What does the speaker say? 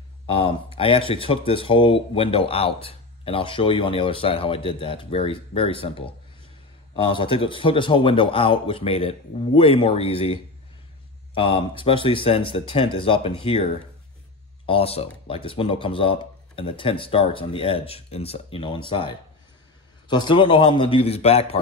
I actually took this whole window out, and I'll show you on the other side how I did that. Very, very simple. So I took this whole window out, which made it way more easy, especially since the tent is up in here also. Like this window comes up and the tent starts on the edge inside, you know, inside. So I still don't know how I'm gonna do these back parts.